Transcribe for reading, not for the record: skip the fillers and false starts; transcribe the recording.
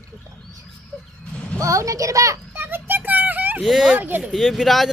बहुत न गिरबा। ये विराज।